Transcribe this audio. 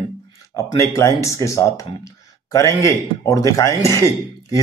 अपने क्लाइंट्स के साथ हम करेंगे और दिखाएंगे कि।